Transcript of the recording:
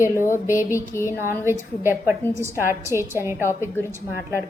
బేబీకి non veg food ఎప్పటి నుంచి స్టార్ట్ చేయొచ్చు అనే టాపిక్ గురించి మాట్లాడుకుందాం.